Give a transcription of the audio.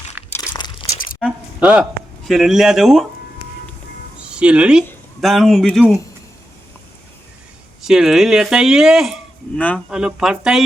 હા. શેરલિયા જવું? શેલડી? દાણું બીજું. શેલડી લેતા આઈએ. ના. અને ફરતા.